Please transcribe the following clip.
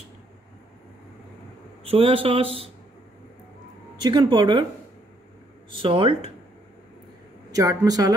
Soya sauce, chicken powder, salt, chaat masala.